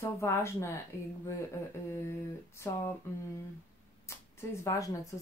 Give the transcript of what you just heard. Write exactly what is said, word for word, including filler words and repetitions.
Co ważne, jakby co, co jest ważne, co